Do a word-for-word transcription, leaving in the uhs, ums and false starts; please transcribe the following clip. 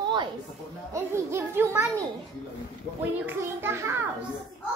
Toys. And he gives you money when you clean the house.